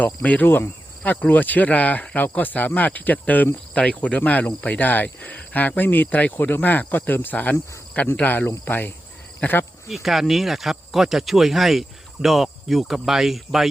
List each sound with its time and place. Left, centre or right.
0.0 s speech: left
0.4 s insect: left
1.1 s speech: left
9.9 s speech: centre